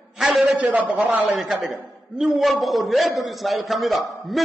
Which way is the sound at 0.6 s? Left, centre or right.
Right.